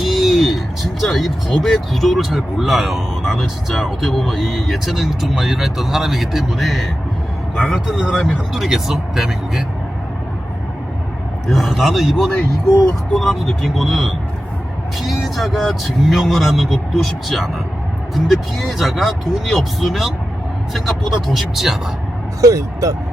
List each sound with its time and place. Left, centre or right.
0.0 s vehicle: centre
1.6 s speech: centre
7.5 s speech: centre
8.5 s speech: centre
11.4 s speech: centre
15.2 s speech: centre
22.4 s speech: right